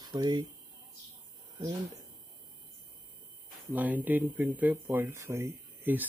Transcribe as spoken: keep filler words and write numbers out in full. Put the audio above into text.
Five and nineteen pin पे point five. इस।